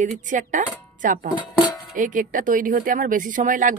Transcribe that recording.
দিয়ে দিচ্ছি একটা চাপা। এই কেকটা তৈরি হতে আমার বেশি সময় লাগবে।